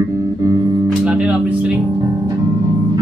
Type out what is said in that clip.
Natin open string.